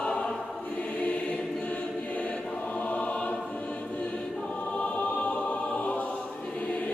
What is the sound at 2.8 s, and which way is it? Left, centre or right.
Choir, left.